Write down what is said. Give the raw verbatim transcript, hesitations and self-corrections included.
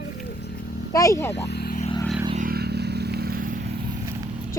કઈ હતા?